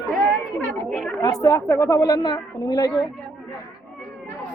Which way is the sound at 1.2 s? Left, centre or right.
Left.